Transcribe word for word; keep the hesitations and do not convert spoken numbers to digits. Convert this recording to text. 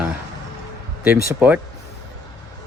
Team support.